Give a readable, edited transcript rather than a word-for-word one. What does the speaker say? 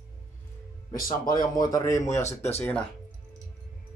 Missä on paljon muita riimuja sitten siinä.